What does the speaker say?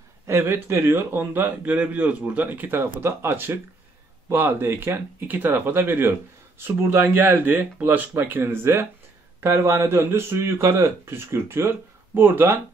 Evet, veriyor. Onu da görebiliyoruz buradan. İki tarafı da açık. Bu haldeyken iki tarafa da veriyor. Su buradan geldi bulaşık makinenize. Pervane döndü. Suyu yukarı püskürtüyor. Buradan.